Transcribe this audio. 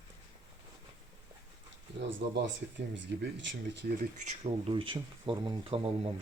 Biraz da bahsettiğimiz gibi içindeki yedek küçük olduğu için formunu tam almamış.